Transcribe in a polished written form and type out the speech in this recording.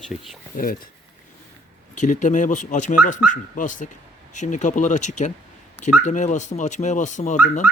Çek. Evet. Kilitlemeye açmaya basmış mıydık? Bastık. Şimdi kapılar açıkken kilitlemeye bastım, açmaya bastım, ardından.